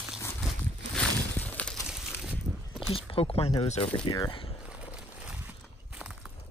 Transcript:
Just poke my nose over here.